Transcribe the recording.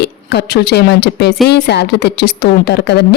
ఖర్చులు చేయమని చెప్పేసి శాలరీ తెచ్చిస్తూ ఉంటారు కదండి.